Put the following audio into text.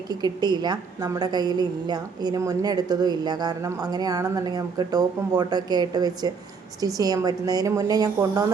എനിക്ക് കിട്ടിയില്ല, നമ്മുടെ കയ്യിലില്ല, ഇതിന് മുന്നേ എടുത്തതും ഇല്ല. കാരണം അങ്ങനെയാണെന്നുണ്ടെങ്കിൽ നമുക്ക് ടോപ്പും ബോട്ടമൊക്കെ ആയിട്ട് വെച്ച് സ്റ്റിച്ച് ചെയ്യാൻ പറ്റുന്നതിന് മുന്നേ ഞാൻ കൊണ്ടുവന്ന.